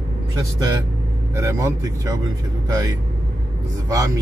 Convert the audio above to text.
Przez te remonty chciałbym się tutaj z Wami